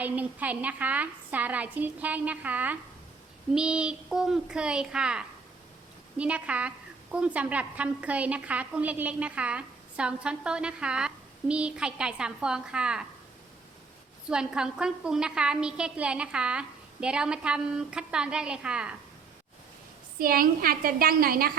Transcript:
หนึ่งแผ่นนะคะ สาหร่ายชนิดแห้งนะคะ มีกุ้งเคยค่ะ นี่นะคะ กุ้งสำหรับทำเคยนะคะ กุ้งเล็กๆนะคะ2ช้อนโต๊ะนะคะ มีไข่ไก่3ฟองค่ะ ส่วนของเครื่องปรุงนะคะ มีแค่เกลือนะคะ เดี๋ยวเรามาทำขั้นตอนแรกเลยค่ะ เสียงอาจจะดังหน่อยนะคะ